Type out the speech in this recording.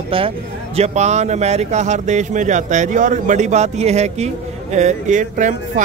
है, Japan, America, हर देश में जाता है जी। और बड़ी बात यह है कि ये ट्रैम्प।